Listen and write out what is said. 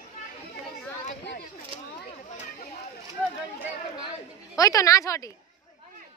ওই তো নাচ হটে।